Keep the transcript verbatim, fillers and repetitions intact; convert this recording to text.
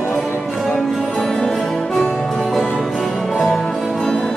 (no speech)